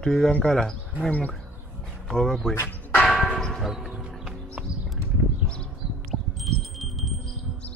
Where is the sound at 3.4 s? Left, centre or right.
Centre.